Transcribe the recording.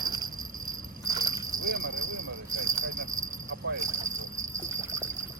Вимари, вимари, хай нахапається.